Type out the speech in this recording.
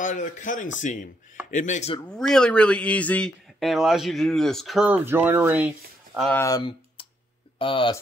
Of the cutting seam. It makes it really, really easy and allows you to do this curved joinery.